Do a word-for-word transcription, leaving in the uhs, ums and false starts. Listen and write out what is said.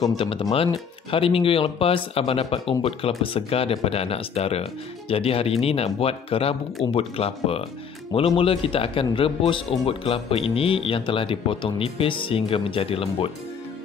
Teman-teman, hari Minggu yang lepas abang dapat umbut kelapa segar daripada anak saudara. Jadi hari ini nak buat kerabu umbut kelapa. Mula-mula kita akan rebus umbut kelapa ini yang telah dipotong nipis sehingga menjadi lembut.